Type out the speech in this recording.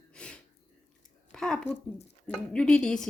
พาผู้อยู่ดีๆสิ